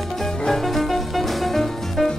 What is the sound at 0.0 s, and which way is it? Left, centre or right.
Music, centre.